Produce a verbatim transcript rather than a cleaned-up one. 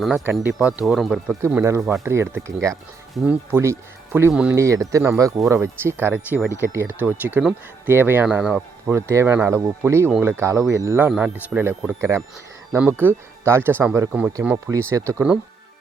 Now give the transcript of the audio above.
கண்டிப்பாக துவரம் பருப்புக்கு மினரல் வாட்டர் எடுத்துக்கோங்க. புளி புளி முன்னே எடுத்து நம்ம ஊற வச்சு கரைச்சி வடிகட்டி எடுத்து வச்சுக்கணும். தேவையான தேவையான அளவு புளி, உங்களுக்கு அளவு எல்லாம் நான் டிஸ்பிளேல கொடுக்குறேன். நமக்கு தால்ச்சா சாம்பாருக்கு முக்கியமாக புளி சேர்த்துக்கணும்.